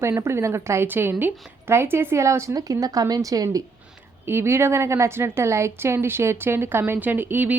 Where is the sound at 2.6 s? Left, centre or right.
Right.